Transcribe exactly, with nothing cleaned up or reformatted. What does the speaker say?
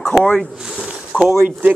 Corey, Corey Dick.